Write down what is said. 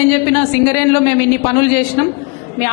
ఏం చెప్పినా సింగరేణిలో మేము ఇన్ని పనులు చేసినాం, మీ.